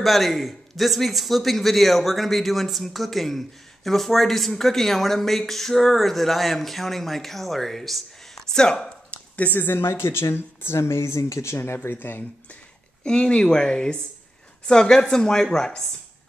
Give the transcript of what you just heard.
Everybody, this week's flipping video, we're going to be doing some cooking. And before I do some cooking, I want to make sure that I am counting my calories. So, this is in my kitchen. It's an amazing kitchen and everything. Anyways, so I've got some white rice.